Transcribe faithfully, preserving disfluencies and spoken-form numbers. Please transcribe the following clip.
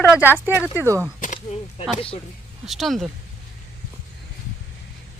ಜಾಸ್ತಿ ಆಗುತ್ತಿದು ಅಷ್ಟೊಂದು.